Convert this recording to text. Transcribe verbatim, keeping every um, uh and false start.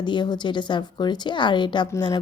দিয়ে হচ্ছে এটা সার্ভ করেছি। আর এটা আপনারা।